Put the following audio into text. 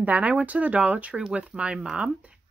Then I went to the Dollar Tree with my mom.